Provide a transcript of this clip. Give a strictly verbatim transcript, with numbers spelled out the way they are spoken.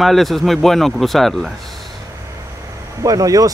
Animales es muy bueno cruzarlas. Bueno, yo